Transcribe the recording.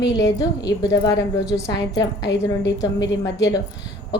లేదు. ఈ బుధవారం రోజు సాయంత్రం 5 నుండి 9 మధ్యలో.